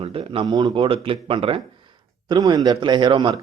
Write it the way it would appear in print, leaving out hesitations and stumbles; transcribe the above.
சொல்லிட்டு நான் 3 கோடு கிளிக் பண்ணுறேன். திரும்ப இந்த இடத்துல ஹேரோ மார்க்.